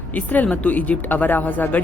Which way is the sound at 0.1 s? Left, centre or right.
Left.